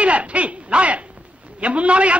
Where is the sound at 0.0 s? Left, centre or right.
Right.